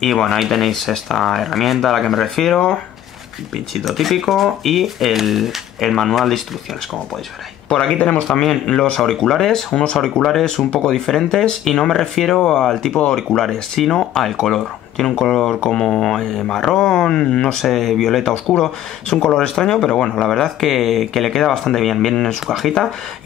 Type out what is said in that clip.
Y bueno, ahí tenéis esta herramienta a la que me refiero, un pinchito típico y el manual de instrucciones, como podéis ver ahí. Por aquí tenemos también los auriculares, unos auriculares un poco diferentes, y no me refiero al tipo de auriculares, sino al color. Tiene un color como marrón, no sé, violeta oscuro. Es un color extraño, pero bueno, la verdad que le queda bastante bien. Vienen en su cajita.